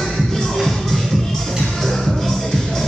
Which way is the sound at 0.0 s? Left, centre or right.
Centre.